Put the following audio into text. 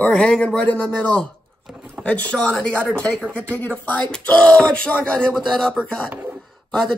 Are hanging right in the middle. And Shawn and The Undertaker continue to fight. Oh, and Shawn got hit with that uppercut by the